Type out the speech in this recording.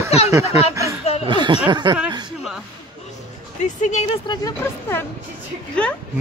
Nemá prsten. Já jsem to nevšimla. Ty jsi někde ztratil prsten, že?